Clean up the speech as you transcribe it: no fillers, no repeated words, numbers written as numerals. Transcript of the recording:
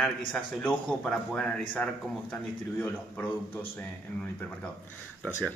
Quizás el ojo para poder analizar cómo están distribuidos los productos en un hipermercado. Gracias.